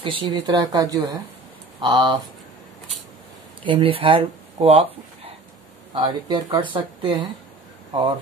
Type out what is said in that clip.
किसी भी तरह का जो है एम्पलीफायर को आप रिपेयर कर सकते हैं। और।